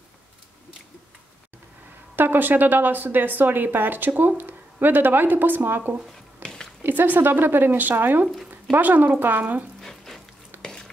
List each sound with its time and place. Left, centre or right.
2.1 s a woman's voice: right
6.4 s a sound: centre
6.8 s a woman's voice: right
9.8 s frying: centre
10.6 s stir: centre